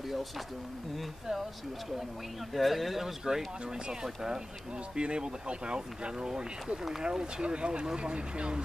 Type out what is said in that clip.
Else is doing, see what's going on. Yeah, it was great doing stuff like that and just being able to help out in general. And Look, I mean, Harold's here, Harold Mervine came.